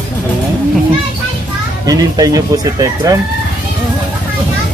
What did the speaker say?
Ayan. Hinintay niyo po si Tekram.